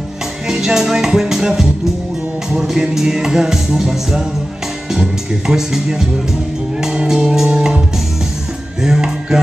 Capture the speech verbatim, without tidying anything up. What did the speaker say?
Ella no encuentra futuro porque niega su pasado, porque fue siguiendo el rumbo de un camino.